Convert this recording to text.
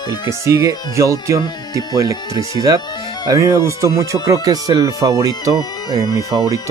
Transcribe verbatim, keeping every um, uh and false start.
El que sigue, Jolteon, tipo electricidad. A mí me gustó mucho, creo que es el favorito, eh, mi favorito.